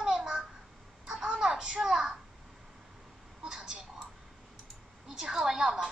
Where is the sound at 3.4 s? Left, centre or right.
Centre.